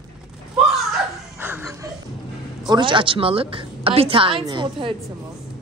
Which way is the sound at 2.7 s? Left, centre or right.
Centre.